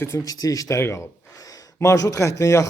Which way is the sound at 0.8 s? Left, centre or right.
Left.